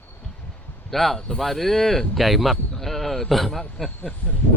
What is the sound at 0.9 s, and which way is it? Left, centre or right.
A man's voice, centre.